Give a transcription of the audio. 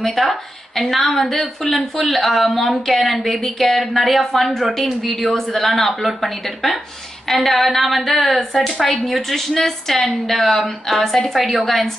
Sumitha. And நான் வந்து full and full mom care and baby care, நிறையா fun routine videos இதெல்லாம் நான் அப்லோட் பண்ணிட்டு இருப்பேன். அண்ட் நான் வந்து certified nutritionist and certified yoga.